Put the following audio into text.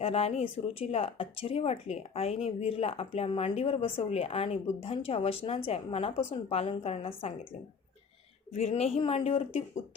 राणी सुरुचीला आश्चर्य वाटले. आईने वीरला आपल्या मांडीवर बसवले आणि बुद्धांच्या वचनांचे मनापासून पालन करण्यास सांगितले. वीरनेही मांडीवरती.